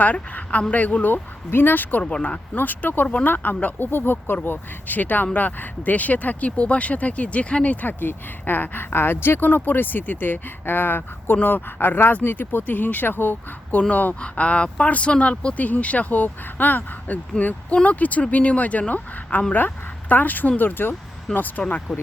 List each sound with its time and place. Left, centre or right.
0.0 s speech: left
2.0 s speech: left
2.6 s speech: left
17.4 s speech: centre
17.8 s speech: left
19.5 s speech: left
21.9 s speech: centre